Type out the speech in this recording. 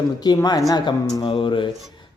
முக்கியமாக என்ன ஒரு